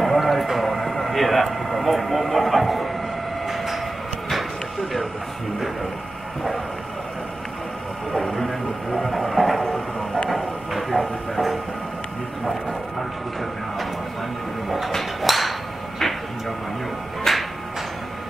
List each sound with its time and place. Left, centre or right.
0.2 s a sound: centre
3.4 s train: centre
8.1 s speech: centre
10.3 s train: centre
15.2 s a sound: centre
17.2 s music: centre